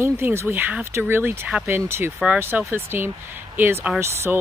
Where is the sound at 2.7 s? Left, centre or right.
Right.